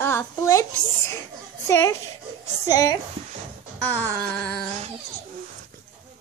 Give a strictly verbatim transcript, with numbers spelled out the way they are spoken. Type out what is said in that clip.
Uh, flips, surf, surf, uh,